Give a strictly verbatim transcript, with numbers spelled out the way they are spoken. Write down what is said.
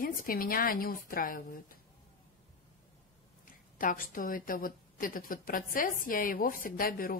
Принципе, меня они устраивают. Так что это вот этот вот процесс, я его всегда беру.